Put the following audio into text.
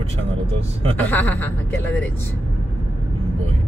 Escuchando a los dos. Aquí a la derecha. Voy.